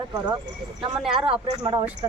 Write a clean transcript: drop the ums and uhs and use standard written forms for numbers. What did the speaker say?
ಅವರು ನಮ್ಮನ್ನು ಯಾರು ಆಪ್ರೇಟ್ ಮಾಡೋ ಅವಶ್ಯಕತೆ.